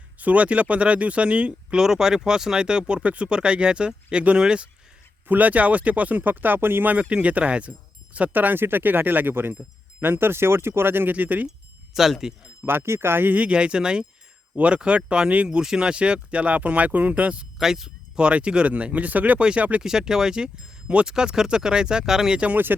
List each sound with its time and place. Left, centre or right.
0.2 s speech: right
1.8 s speech: centre
5.3 s speech: right
6.9 s speech: right
8.3 s speech: right
11.1 s speech: right
11.9 s speech: centre
12.6 s speech: right
13.4 s speech: right
17.6 s speech: centre
18.2 s speech: right
19.4 s speech: centre